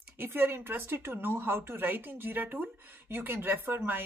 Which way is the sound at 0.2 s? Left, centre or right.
Right.